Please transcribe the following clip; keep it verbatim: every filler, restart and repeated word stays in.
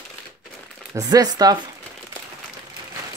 Zestaw.